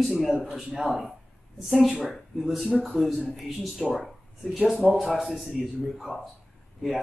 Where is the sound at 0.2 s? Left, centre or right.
Centre.